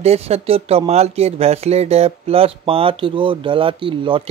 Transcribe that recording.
देख सकते हो कमाल की एक ब्रेसलेट है, +5 रो गला की।